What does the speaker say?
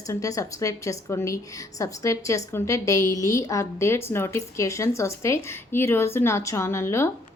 ఉంటే సబ్స్క్రైబ్ చేసుకోండి. సబ్స్క్రైబ్ చేసుకుంటే daily updates, notifications వస్తాయి. ఈరోజు నా ఛానల్లో.